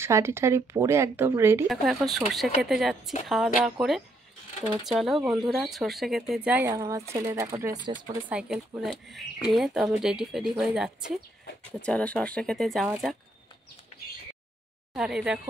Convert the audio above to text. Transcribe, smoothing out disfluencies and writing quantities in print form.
শাড়ি টাড়ি পরে একদম রেডি। দেখো এখন সর্ষে খেতে যাচ্ছি খাওয়া দাওয়া করে। তো চলো বন্ধুরা সর্ষে খেতে যাই। আর আমার ছেলে দেখো ড্রেস ট্রেস পরে সাইকেল খুলে নিয়ে, তো আমি রেডি ফেডি হয়ে যাচ্ছি। তো চলো সর্ষে খেতে যাওয়া যাক। আর এই দেখো।